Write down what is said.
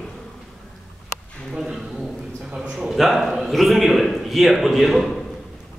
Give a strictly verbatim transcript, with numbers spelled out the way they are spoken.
Ну, понятно, ну, це хорошо. Да? Зрозуміли, є будинок.